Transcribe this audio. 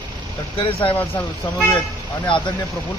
तटकरे साहेबांसमवेत आणि आदरणीय प्रफुल्ल.